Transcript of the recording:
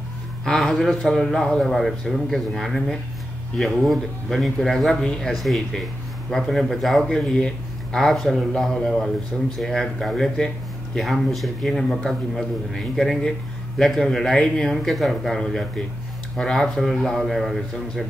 हाँ, हज़रत सल्लल्लाहु अलैहि वसल्लम के ज़माने में यहूद बनी कुरैज़ा भी ऐसे ही थे। वह अपने बचाव के लिए आप सल्लल्लाहु अलैहि वसल्लम से अहद कर लेते कि हम मुशरिकीन मक्का की मदद नहीं करेंगे, लेकिन लड़ाई में उनके तरफदार हो जाते और आप सल्लल्लाहु अलैहि वसल्लम से।